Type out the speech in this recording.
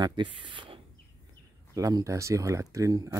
Aktif lamentasi holatrin.